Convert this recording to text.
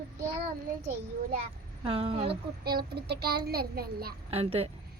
കുട്ടികളൊന്നും ചെയ്യൂല. ഞങ്ങള് കുട്ടികളെ പിടുത്തക്കാരനല്ല. അതെ.